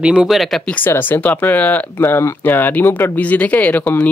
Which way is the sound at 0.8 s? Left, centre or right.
Left.